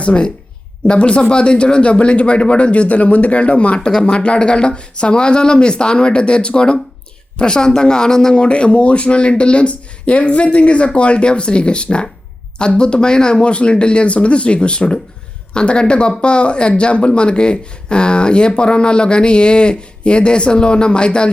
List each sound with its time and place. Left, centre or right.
0.0 s speech: left
3.8 s speech: left
8.4 s speech: left